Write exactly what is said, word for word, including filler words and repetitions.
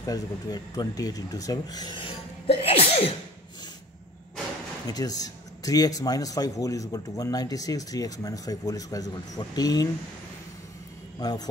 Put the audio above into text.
Square is equal to twenty-eight into seven. It is three x minus five whole is equal to one ninety-six, three x minus five whole square is equal to fourteen. Uh,